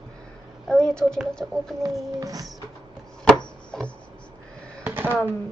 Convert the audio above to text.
Aaliyah told you not to open these.